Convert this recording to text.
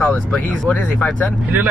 Tallest, but he's, what is he, 5'10"? He look